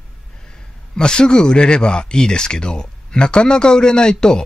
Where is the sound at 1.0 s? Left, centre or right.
Left.